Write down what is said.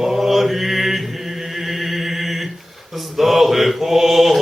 Марії, здалеко.